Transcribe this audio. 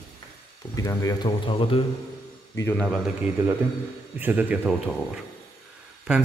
Bu bir dənə də yataq otağıdır. Videonun əvvəlində qeyd elədim. 3 ədəd yataq otağı var.